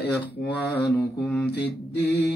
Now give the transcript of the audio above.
إخوانكم في الدين.